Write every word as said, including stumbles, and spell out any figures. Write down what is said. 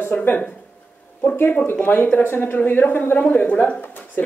Solvente. ¿Por qué? Porque como hay interacción entre los hidrógenos de la molécula, se